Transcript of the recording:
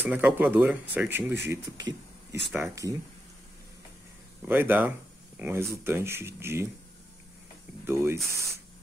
Na calculadora, certinho do jeito que está aqui, vai dar um resultante de 2.